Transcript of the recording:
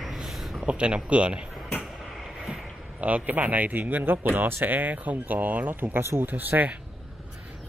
Ốp tay nắm cửa này. Cái bản này thì nguyên gốc của nó sẽ không có lót thùng cao su theo xe.